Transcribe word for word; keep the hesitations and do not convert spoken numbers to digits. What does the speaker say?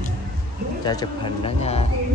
Cho chụp hình đó nha.